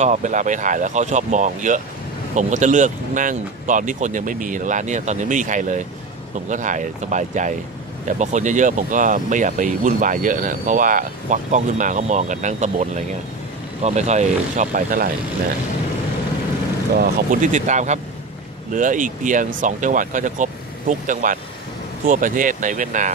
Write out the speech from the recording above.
อบเวลาไปถ่ายแล้วเขาชอบมองเยอะ ผมก็จะเลือกนั่งตอนที่คนยังไม่มีร้านเนี่ยตอนนี้ไม่มีใครเลย ผมก็ถ่ายสบายใจ แต่พอคนเยอะๆผมก็ไม่อยากไปวุ่นวายเยอะนะ เพราะว่าควักกล้องขึ้นมาก็มองกันทั้งตำบลอะไรเงี้ย ก็ไม่ค่อยชอบไปเท่าไหร่นะ ก็ขอบคุณที่ติดตามครับ เหลืออีกเพียง 2 จังหวัดก็จะครบทุกจังหวัด ทั่วประเทศในเวียดนาม